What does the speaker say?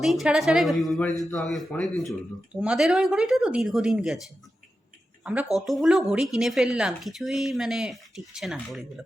দিন ছাড়া ছাড়া। ওই বাড়িতে তো আগে অনেক দিন চলতো। তোমাদের ওই ঘড়িটা তো দীর্ঘদিন গেছে। আমরা কতগুলো ঘড়ি কিনে ফেললাম, কিছুই মানে টিকছে না ঘড়িগুলো।